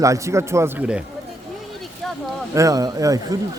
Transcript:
날씨가 추워서 그래. 휴일이 껴서. 예, 휴리.